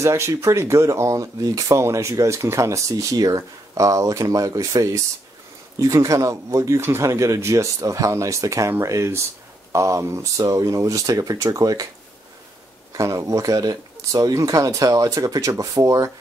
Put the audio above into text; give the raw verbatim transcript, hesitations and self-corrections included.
It's actually pretty good on the phone, as you guys can kind of see here, uh, looking at my ugly face. You can kind of look, you can kind of get a gist of how nice the camera is. Um, so, you know, we'll just take a picture quick, kind of look at it. So you can kind of tell, I took a picture before.